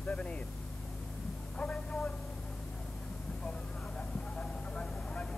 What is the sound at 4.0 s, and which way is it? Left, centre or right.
Vehicle, centre.